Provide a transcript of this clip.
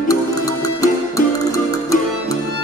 (no speech)